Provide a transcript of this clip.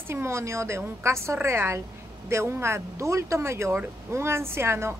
Testimonio de un caso real de un adulto mayor, un anciano.